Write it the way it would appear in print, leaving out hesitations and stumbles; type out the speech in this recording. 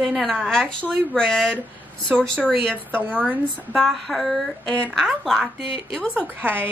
And I actually read Sorcery of Thorns by her, and I liked it. It was okay.